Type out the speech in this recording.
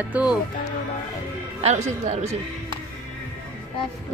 Tuh. Taruh situ, taruh situ.